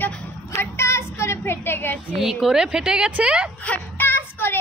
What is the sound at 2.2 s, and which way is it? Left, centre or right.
A woman's voice, centre.